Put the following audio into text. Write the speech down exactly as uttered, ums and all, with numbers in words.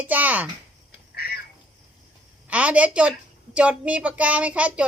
จ้า อ่าเดี๋ยวจดจดมีปากกาไหมคะจด